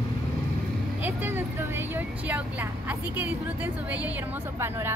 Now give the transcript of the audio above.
Este es nuestro bello Chiautla, así que disfruten su bello y hermoso panorama.